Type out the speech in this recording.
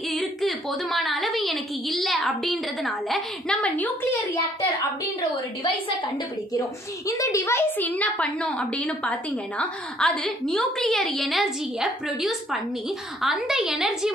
இருக்கு, போதுமான அளவு எனக்கு இல்லை அப்படின்றதுனால நம்ம நியூக்ளியர் ரியாக்டர் அப்படின்ற ஒரு டிவைஸை கண்டுபிடிக்கிறோம். இந்த டிவைஸ் என்ன பண்ணும் அப்படின்னு பார்த்தீங்கன்னா, அது நியூக்ளியர் எனர்ஜியை ப்ரொடியூஸ் பண்ணி அந்த எனர்ஜி